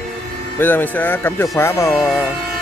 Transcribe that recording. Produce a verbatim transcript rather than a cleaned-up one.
Bây giờ mình sẽ cắm chìa khóa vào.